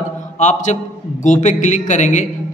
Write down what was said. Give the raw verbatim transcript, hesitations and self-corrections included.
आप जब गो पे क्लिक करेंगे।